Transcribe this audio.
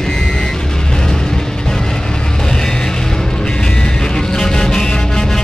(no speech)